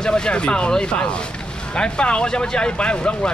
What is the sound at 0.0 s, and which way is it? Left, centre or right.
Speech, left.